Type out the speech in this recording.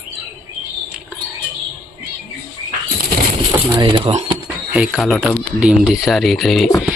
আর এই দেখো এই কালোটা ডিম দিছে, আর এখানে।